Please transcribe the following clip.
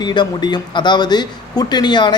முடியும். அதாவது கூட்டணியான.